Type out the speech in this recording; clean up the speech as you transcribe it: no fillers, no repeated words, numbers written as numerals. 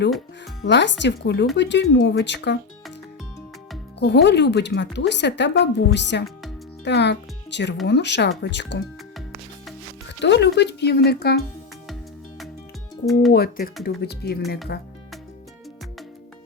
Ластівку любить дюймовочка. Кого любить матуся та бабуся? Так, червону шапочку. Хто любить півника? Котик любить півника.